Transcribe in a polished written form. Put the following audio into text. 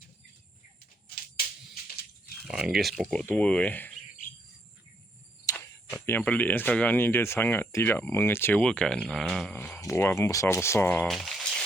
Manggis pokok tua eh. Tapi yang peliknya sekarang ni dia sangat tidak mengecewakan. Ha, buah pun besar-besar.